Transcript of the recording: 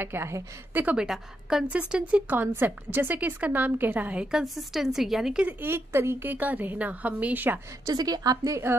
क्या है? देखो बेटा, कंसिस्टेंसी कॉन्सेप्ट, जैसे कि इसका नाम कह रहा है कंसिस्टेंसी, यानी कि एक तरीके का रहना हमेशा। जैसे कि आपने